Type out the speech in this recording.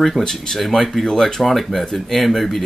Frequencies. It might be the electronic method and maybe the